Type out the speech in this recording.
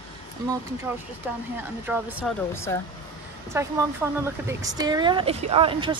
And more controls just down here on the driver's side also. Taking one final look at the exterior. If you are interested